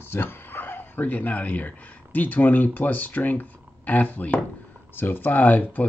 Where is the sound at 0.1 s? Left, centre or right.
Left.